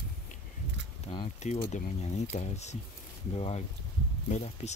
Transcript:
Están activos de mañanita, a ver si veo algo. Ve las.